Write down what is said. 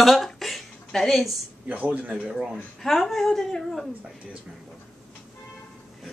Like this. You're holding it a bit wrong. How am I holding it wrong? Like this, remember.